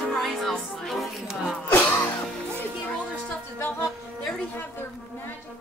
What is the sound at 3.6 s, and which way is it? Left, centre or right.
Music, left.